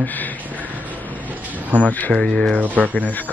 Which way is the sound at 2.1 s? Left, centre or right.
Centre.